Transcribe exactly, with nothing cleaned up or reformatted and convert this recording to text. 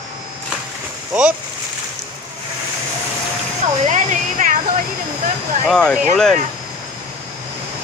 Tốt. Nổi lên thì đi vào thôi chứ đừng có vừa. Rồi, cố lên.